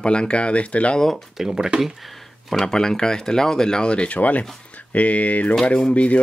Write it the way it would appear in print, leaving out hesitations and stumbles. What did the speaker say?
Palanca de este lado, tengo por aquí, con la palanca de este lado, del lado derecho, ¿vale? Luego haré un vídeo.